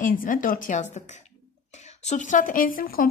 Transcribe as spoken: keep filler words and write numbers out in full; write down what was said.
Enzime dört yazdık. Substrat enzim